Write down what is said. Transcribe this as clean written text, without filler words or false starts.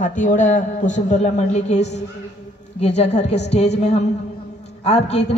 हाथीओड़ा कुसुमटोला मंडली के इस गिरजाघर के स्टेज में हम आपकी इतनी।